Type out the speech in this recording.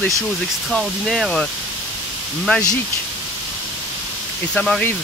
Des choses extraordinaires, magiques. Et ça m'arrive.